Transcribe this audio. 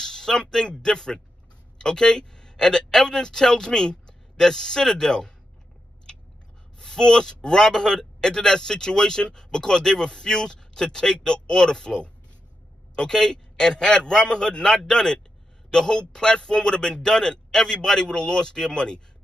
Something different, okay? And the evidence tells me that Citadel forced Robinhood into that situation because they refused to take the order flow, okay? And had Robinhood not done it, the whole platform would have been done and everybody would have lost their money.